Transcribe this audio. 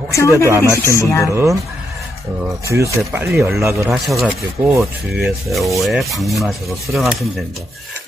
혹시라도 안 하신 분들은 주유소에 빨리 연락을 하셔가지고 주유소에 방문하셔서 수령하시면 됩니다.